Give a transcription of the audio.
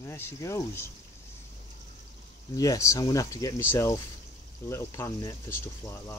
There she goes. And yes, I'm going to have to get myself a little pan net for stuff like that.